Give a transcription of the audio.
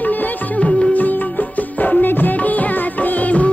चूमे, नजरिया से।